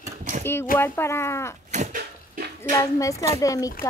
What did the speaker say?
Igual para las mezclas de mi